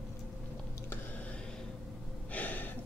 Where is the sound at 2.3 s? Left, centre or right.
Left.